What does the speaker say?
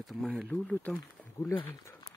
Это моя Люлю там гуляет.